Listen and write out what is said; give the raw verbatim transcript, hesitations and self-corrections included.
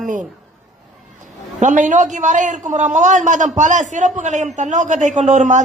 நம்மை நோக்கி வர இருக்கும் ரமலான் மாதம் பல சிறப்புகளையும் தன்னோக்கத்தை கொண்ட ஒரு மாதம்.